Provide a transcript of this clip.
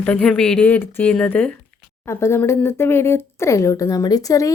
കേട്ടോ ഞാൻ video edit ചെയ്യുന്നത്. അപ്പോൾ നമ്മുടെ ഇന്നത്തെ വീഡിയോ ഇത്രയേ ഉള്ളൂ കേട്ടോ. നമ്മുടെ ഈ ചെറിയ